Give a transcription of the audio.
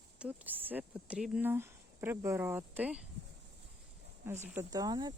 Тут все потрібно прибирати. Ось бадани.